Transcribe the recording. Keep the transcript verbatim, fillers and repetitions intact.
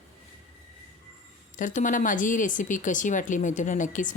तर तुम्हाला माझी ही रेसिपी कशी वाटली मैत्रिणी, नक्कीच.